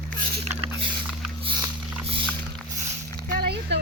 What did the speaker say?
चला इथं.